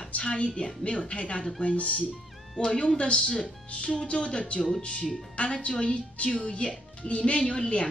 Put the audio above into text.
差一点没有太大的关系。我用的是苏州的酒曲，阿拉叫伊酒叶，里面有两。